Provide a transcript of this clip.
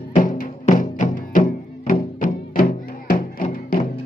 (no speech)